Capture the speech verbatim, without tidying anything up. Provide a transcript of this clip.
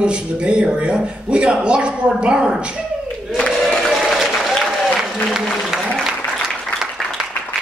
For the Bay Area, we got Washboard Barge.